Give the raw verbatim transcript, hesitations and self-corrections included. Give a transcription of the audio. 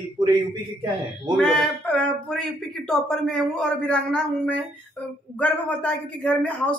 पूरे यूपी के क्या हैं वो? मैं पूरे यूपी की टॉपर में हूँ और वीरांगना हूँ मैं। गर्व होता है क्योंकि घर में हाउस।